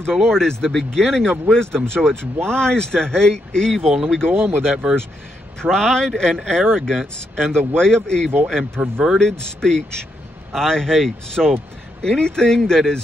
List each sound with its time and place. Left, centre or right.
0.0 s speech: centre
4.3 s speech: right
4.8 s speech: centre
5.6 s speech: centre